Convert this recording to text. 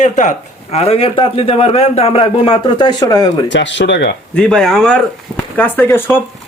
তাঁত, আড়ঙের তাঁত নিতে পারবেন, দাম রাখবো মাত্র 400 টাকা করে। 400 টাকা। জি ভাই, আমার কাছ থেকে সব।